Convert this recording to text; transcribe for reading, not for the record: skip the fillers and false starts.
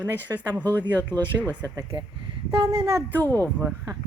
В неї щось там в голові отложилося таке. Та ненадовго. Ха.